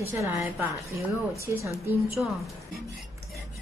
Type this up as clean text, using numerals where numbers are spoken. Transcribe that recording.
接下来把牛肉切成丁状。